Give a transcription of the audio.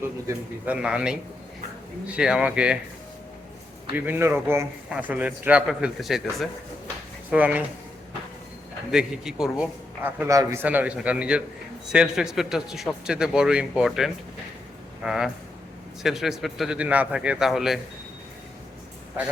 যদি আমি ভিসা না নেই, সে আমাকে বিভিন্ন রকম আসলে ট্র্যাপে ফেলতে চাইতেছে। সো আমি দেখি কি করব। আসলে আর ভিসা নেওয়ার ইচ্ছা, কারণ নিজের সেলফ রেসপেক্টটা হচ্ছে সবচেয়ে বড় ইম্পর্টেন্ট। সেলফ রেসপেক্টটা যদি না থাকে তাহলে টাকা।